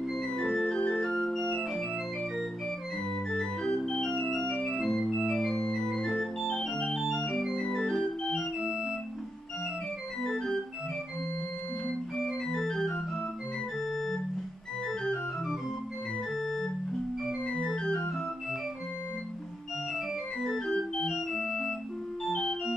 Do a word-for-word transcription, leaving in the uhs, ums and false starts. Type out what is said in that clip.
(no speech)